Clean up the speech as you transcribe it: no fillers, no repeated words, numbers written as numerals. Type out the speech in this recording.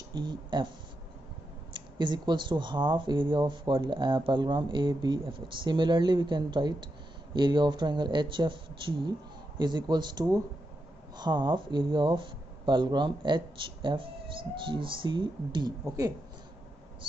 HEF is equals to half area of parallelogram ABFH. Similarly, we can write area of triangle HFG is equals to half area of parallelogram HFGCD. Okay.